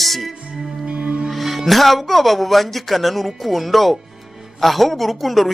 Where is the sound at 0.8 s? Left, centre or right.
Right.